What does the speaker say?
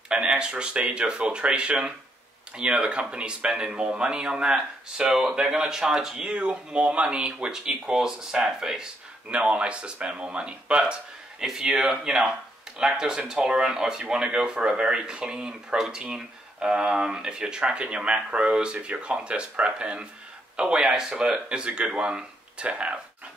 An extra stage of filtration, you know, the company's spending more money on that, so they're gonna charge you more money, which equals sad face. No one likes to spend more money. But if you're, you know, lactose intolerant, or if you want to go for a very clean protein, if you're tracking your macros, if you're contest prepping, a whey isolate is a good one to have.